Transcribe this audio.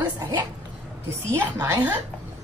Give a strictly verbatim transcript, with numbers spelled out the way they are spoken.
اهي تسيح معاها.